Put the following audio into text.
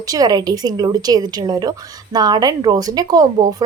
കുറച്ച് varieties include ചെയ്തിട്ടുള്ളൊരു നാടൻ റോസിന്റെ combo offer.